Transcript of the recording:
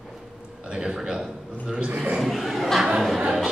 I think I forgot the rest of the poem. Oh my gosh.